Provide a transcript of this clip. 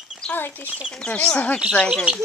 I like these chickens. They're so excited.